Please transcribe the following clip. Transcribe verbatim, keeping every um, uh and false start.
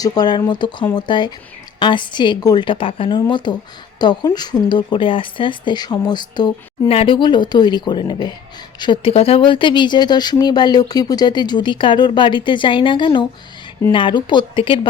করার মতো ক্ষমতায় আসছে, গোলটা পাকানোর মতো, তখন সুন্দর করে আস্তে আস্তে সমস্ত নাড়ুগুলো তৈরি করে নেবে। সত্যি কথা বলতে বিজয়া দশমী বা লক্ষ্মী পূজাতে যদি কারোর বাড়িতে যাই না কেন, নাড়ু প্রত্যেকের।